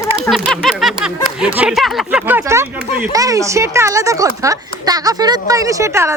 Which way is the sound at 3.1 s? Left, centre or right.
Centre.